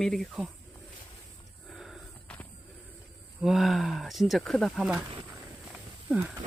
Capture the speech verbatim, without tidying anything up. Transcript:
이렇게 커. 와, 진짜 크다, 파마. 응.